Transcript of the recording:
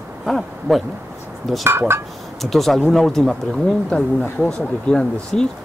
Ah, bueno, 2:15. Entonces, ¿alguna última pregunta, alguna cosa que quieran decir?